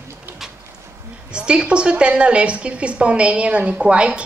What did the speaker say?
Стих, посветен на Левски, в изпълнение на Николай.